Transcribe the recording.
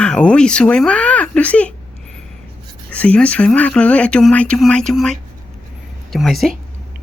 โอ้ยสวยมาก ดูสิ สีมันสวยมากเลยอะจุ่มไม้จุ่มไม้จุ่มไม้ จุ่มไม้สิ